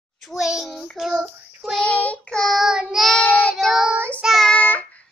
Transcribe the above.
Twinkle, twinkle, little star.